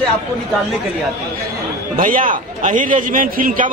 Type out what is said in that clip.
आपको निकालने के लिए आते हैं। भैया, अहीर रेजिमेंट फिल्म कब?